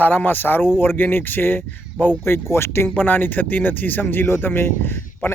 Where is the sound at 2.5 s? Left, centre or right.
Left.